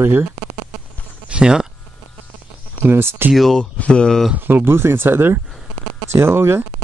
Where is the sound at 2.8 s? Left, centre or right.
Right.